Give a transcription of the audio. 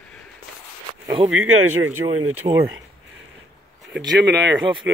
I hope you guys are enjoying the tour. Jim and I are huffing.